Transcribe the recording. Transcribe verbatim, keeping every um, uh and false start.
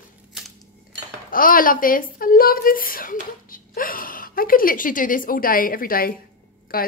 Oh, I love this. I love this so much. I could literally do this all day, every day.